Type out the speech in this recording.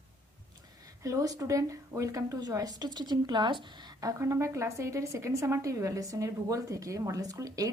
Hello student, welcome to Joy's teaching class. এখন আমরা class 8-এর second summative ইভ্যালুয়েশনের ভূগোল থেকে মডেল স্কুল 8।